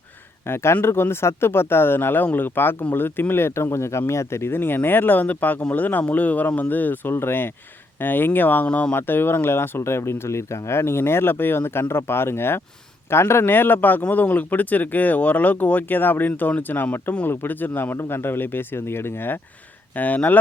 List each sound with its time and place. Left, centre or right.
0.4 s speech: left